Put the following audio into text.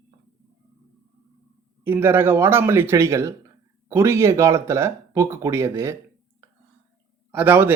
இந்த ரக வாடாமல்லி செடிகள் குறுகிய காலத்தில் பூக்கக்கூடியது. அதாவது